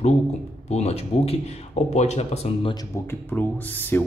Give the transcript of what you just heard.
para o notebook, ou pode estar passando do notebook para o seu.